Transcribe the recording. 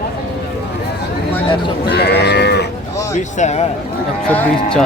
120। 120 চার।